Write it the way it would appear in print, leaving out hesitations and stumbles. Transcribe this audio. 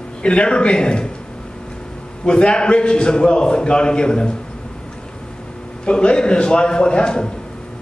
it had ever been, with that riches and wealth that God had given him. But later in his life, what happened?